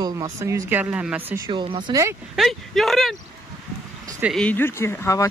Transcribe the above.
Olmasın, rüzgarlanmasın, şey olmasın. Hey, hey Yaren! İşte iyidir ki hava.